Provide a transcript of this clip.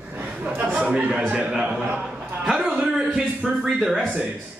Some of you guys get that one. How do illiterate kids proofread their essays?